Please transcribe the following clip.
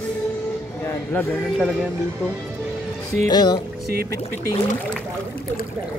Yan. Wala, ganun talaga yan dito. Si Ayun, oh. Si Pitpiting.